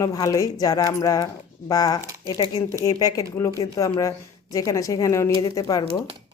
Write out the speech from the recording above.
ভালোই, যারা আমরা বা এটা কিন্তু এই প্যাকেটগুলো কিন্তু আমরা যেখানে সেখানেও নিয়ে যেতে পারবো।